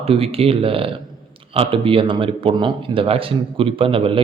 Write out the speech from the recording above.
R2VK இல்லை R2B அந்த மாதிரி போடணும். இந்த வேக்சின் குறிப்பாக இந்த வெள்ளை.